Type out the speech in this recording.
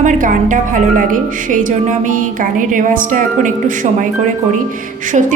আমার গানটা ভালো লাগে, সেই জন্য আমি গানের রেওয়াজটা এখন একটু সময় করে করি। সত্যি।